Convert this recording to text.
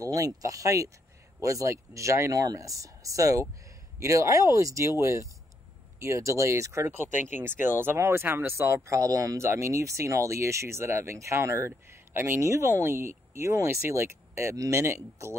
The length, the height was like ginormous. So, you know, I always deal with, you know, delays, critical thinking skills. I'm always having to solve problems. I mean, you've seen all the issues that I've encountered. I mean, you only see like a minute